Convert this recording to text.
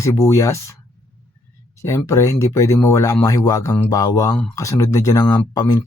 Sibuyas. Siyempre, hindi pwedeng mawala ang mahiwagang bawang. Kasunod na dyan ang paminta.